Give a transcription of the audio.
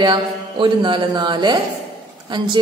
1 4 4 5.